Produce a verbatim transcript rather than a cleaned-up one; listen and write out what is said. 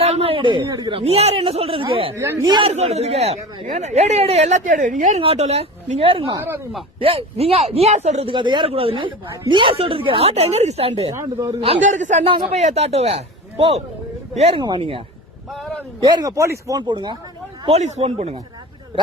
எடு. நீ யாரு என்ன சொல்றதுக்கு? நீ யாரு சொல்றதுக்கு? ஏன- எடு எடு, எல்லாத்தையும் எடு. நீங்க ஏறுங்க ஆட்டோல, நீங்க ஏறுங்கம்மா. ஏ நீங்க நீ யார் சொல்றதுக்கு அதை ஏறக்கூடாதுன்னு? நீ யார் சொல்றதுக்கு? ஆட்டோ எங்க இருக்கு ஸ்டாண்டு? அங்க இருக்கு ஸ்டாண்ட், அங்க போய் ஏத்து ஆட்டோவை. போ, ஏறுங்கம்மா, நீங்க ஏறுங்க. போலீஸ் போன் போடுங்க, போலீஸ் போன் போடுங்க.